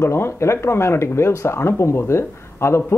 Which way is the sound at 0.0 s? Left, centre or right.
Left.